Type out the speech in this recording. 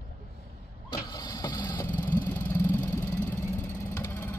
(no speech)